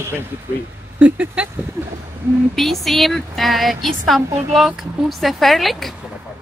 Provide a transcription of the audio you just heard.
23. Bizim İstanbul vlog bu seferlik.